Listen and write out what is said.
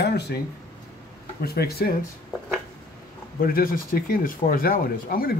Countersink, which makes sense, but it doesn't stick in as far as that one is. I'm going to